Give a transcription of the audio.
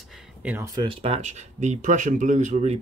In our first batch. The Prussian blues were really